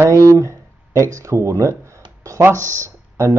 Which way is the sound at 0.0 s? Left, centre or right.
Right.